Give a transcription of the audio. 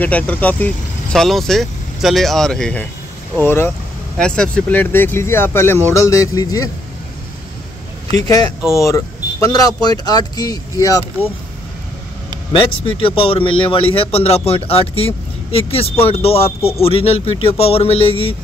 Tractor काफ़ी सालों से चले आ रहे हैं। और SFC plate देख लीजिए आप, पहले मॉडल देख लीजिए, ठीक है। और 15.8 की ये आपको max PTO power मिलने वाली है, 15.8 की। 21.2 आपको original PTO power मिलेगी।